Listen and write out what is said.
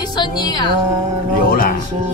声音啊？有啦。